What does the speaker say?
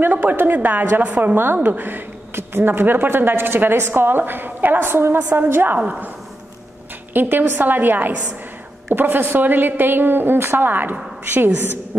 Oportunidade, ela formando, na primeira oportunidade que tiver na escola, ela assume uma sala de aula. Em termos salariais, o professor ele tem um salário X.